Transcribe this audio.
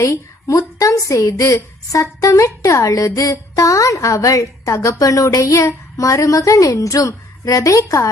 முத்தம் செய்து சத்தமிட்டு அழுது, தான் அவள் தகப்பனுடைய மருமகன் என்றும் ரெபெக்காள்.